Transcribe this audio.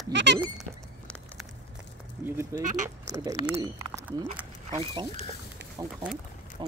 You good? You good, baby? What about you? Hmm? Honk, honk? Honk, honk?